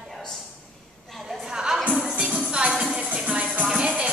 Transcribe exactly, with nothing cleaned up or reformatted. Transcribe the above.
Lähdetään Tehdään alkuun sivuttaiset hetken aikaa.